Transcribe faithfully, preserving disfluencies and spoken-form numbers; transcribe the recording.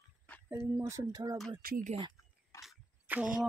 अभी मौसम थोड़ा बहुत ठीक है। तो।